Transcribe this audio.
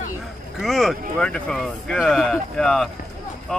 Good, wonderful, good. Yeah.